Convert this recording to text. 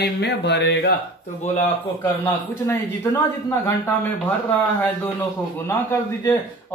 में भरेगा। तो बोला आपको करना कुछ नहीं, जितना जितना घंटा में भर रहा है दोनों को गुना कर दीजिए।